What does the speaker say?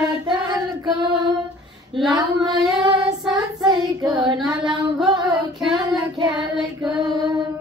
तालको लाउ माया साँच्चैको नलाउ हो ख्याल ख्यालैको।